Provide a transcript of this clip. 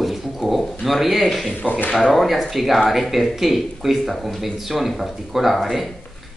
Di Foucault non riesce in poche parole a spiegare perché questa convenzione particolare.